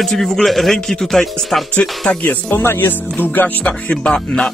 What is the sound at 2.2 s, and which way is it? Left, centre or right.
Speech, left.